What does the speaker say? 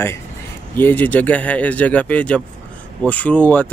ये जो जगह है, इस जगह पे जब वो शुरू हुआ था।